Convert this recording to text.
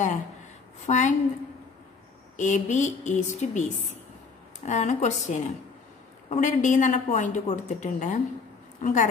Find AB is to BC, അതാണ് question. ഇവിടെ ഒരു ഡി എന്ന് പറഞ്ഞ പോയിന്റ് കൊടുത്തിട്ടുണ്ട്. നമുക്കറിയാം.